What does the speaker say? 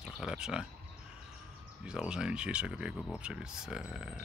Trochę lepsze. I założeniem dzisiejszego biegu było przebiec.